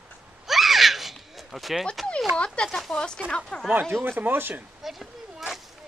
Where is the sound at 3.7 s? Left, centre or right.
Right.